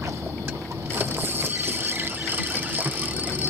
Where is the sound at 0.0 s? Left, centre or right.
Right.